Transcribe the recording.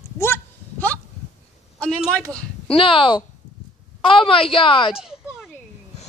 What? Huh? I'm in my bar. No. Oh my god.